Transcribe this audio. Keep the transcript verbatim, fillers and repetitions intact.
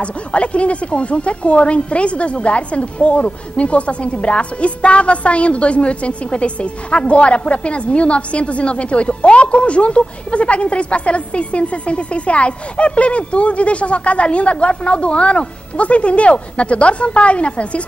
Olha que lindo esse conjunto, é couro, em três e dois lugares, sendo couro no encosto, assento e braço. Estava saindo dois mil oitocentos e cinquenta e seis, agora por apenas mil novecentos e noventa e oito o conjunto, e você paga em três parcelas de seiscentos e sessenta e seis reais. É plenitude, deixa sua casa linda agora, final do ano. Você entendeu? Na Teodoro Sampaio e na Francisco.